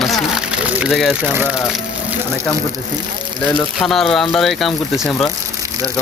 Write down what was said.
আছি, এই জায়গায় আছে আমরা অনেক কাম করতেছি। এটা হলো থানার আন্ডারে কাম করতেছি আমরা। যার।